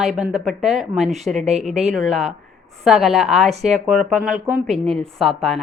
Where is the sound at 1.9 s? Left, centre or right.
Centre.